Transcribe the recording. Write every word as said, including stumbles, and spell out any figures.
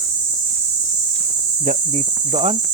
Da, di, daan.